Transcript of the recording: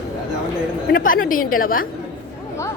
Pinapano din yung dalawa? Oo nga.